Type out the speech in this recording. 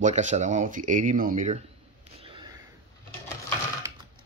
Like I said, I went with the 80 millimeter.